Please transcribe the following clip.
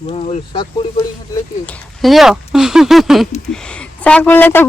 ઓલી શાકપુડી પડી એટલે કે. લ્યો, સાકુ લેતા.